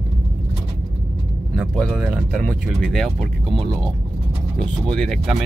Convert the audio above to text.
No puedo adelantar mucho el video porque como lo subo directamente.